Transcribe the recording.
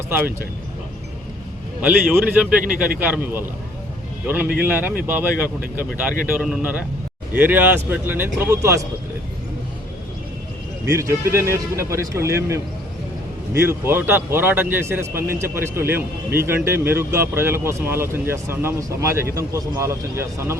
ప్రస్తావించండి. మళ్ళీ ఎవరిని చంపేకి నీకు అధికారం ఇవ్వాల? ఎవరైనా మిగిలినారా మీ బాబాయ్ కాకుండా? ఇంకా మీ టార్గెట్ ఎవరైనా ఉన్నారా? ఏరియా హాస్పిటల్ అనేది ప్రభుత్వ ఆసుపత్రి. మీరు చెప్పితే నేర్చుకునే పరిస్థితులు లేము మేము. మీరు పోరాటం చేస్తేనే స్పందించే పరిస్థితులు లేము. మీకంటే మెరుగ్గా ప్రజల కోసం ఆలోచన చేస్తున్నాము, సమాజ హితం కోసం ఆలోచన చేస్తున్నాము.